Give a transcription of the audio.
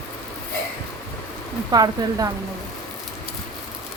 পার্পেলটা আমি নেবো।